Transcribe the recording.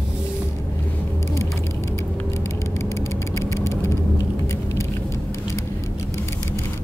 (no speech)